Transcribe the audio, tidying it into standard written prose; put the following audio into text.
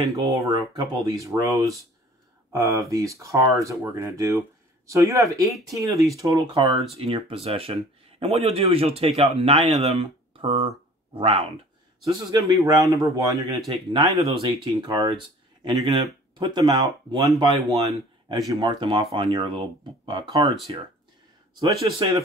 And go over a couple of these rows of these cards that we're going to do. So you have 18 of these total cards in your possession. And what you'll do is you'll take out 9 of them per round. So this is going to be round number 1. You're going to take 9 of those 18 cards, and you're going to put them out one by one as you mark them off on your little cards here. So let's just say the